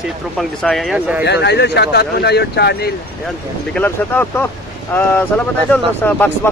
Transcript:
Si Tropang Bisaya yan. No? Yan, idol, shoutout mo na your channel. Ayan, big love shout out to. Salamat idol, no, sa Box.